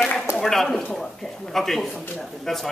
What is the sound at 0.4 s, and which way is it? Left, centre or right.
Speech, centre.